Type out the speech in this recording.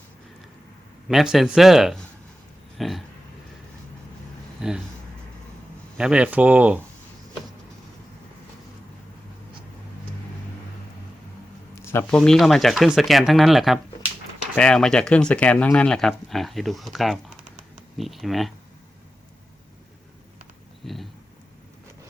Map Sensor Map A4 ศัพท์พวกนี้ก็มาจากเครื่องสแกนทั้งนั้นแหละครับ แปลออกมาจากเครื่องสแกนทั้งนั้นแหละครับให้ดูคร่าวๆนี่เห็นไหม